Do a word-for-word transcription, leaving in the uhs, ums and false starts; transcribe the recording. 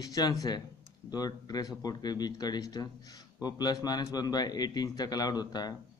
Distance है दो tray support के बीच का डिस्टेंस वो plus minus one by eight inch तक अलाउड होता है।